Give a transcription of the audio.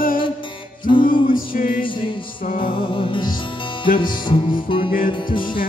Through its changing stars that soon forget to shine.